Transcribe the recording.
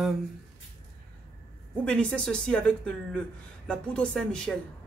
Vous bénissez ceci avec la poudre Saint-Michel.